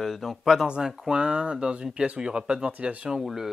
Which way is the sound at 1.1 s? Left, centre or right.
Centre.